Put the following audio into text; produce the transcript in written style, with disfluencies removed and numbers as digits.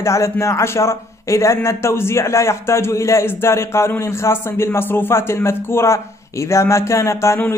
على 12، إذ أن التوزيع لا يحتاج إلى إصدار قانون خاص بالمصروفات المذكورة إذا ما كان قانون.